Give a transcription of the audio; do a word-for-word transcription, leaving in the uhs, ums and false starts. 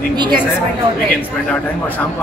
We can spend our We can spend our time और शाम को।